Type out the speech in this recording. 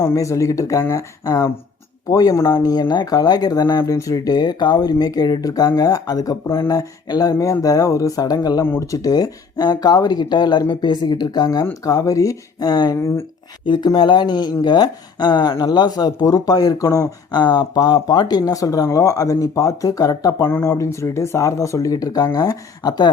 சொல்லிக்கிட்டு இருக்காங்க. போயமுனா நீ என்ன கலாய்க்கிறது தானே அப்படின்னு சொல்லிட்டு காவேரியுமே கேட்டுட்டு இருக்காங்க. அதுக்கப்புறம் என்ன, எல்லாருமே அந்த ஒரு சடங்கெல்லாம் முடிச்சுட்டு காவேரி கிட்ட எல்லாருமே பேசிக்கிட்டு இருக்காங்க. காவேரி, இதுக்கு மேலே நீ இங்கே நல்லா பொறுப்பாக இருக்கணும், பாட்டி என்ன சொல்கிறாங்களோ அதை நீ பார்த்து கரெக்டாக பண்ணணும் அப்படின்னு சொல்லிட்டு சாரதா சொல்லிக்கிட்டு இருக்காங்க. அத்தை.